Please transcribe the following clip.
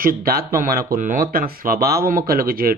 పరిశుద్ధాత్మ మనకు నూతన స్వభావము కలుగజేయుట.